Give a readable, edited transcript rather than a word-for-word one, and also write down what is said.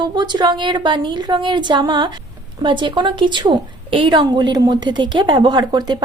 সবুজ রঙের বা নীল রঙের জামা বা যে কোনো কিছু এই রঙগুলির মধ্যে থেকে ব্যবহার করতে।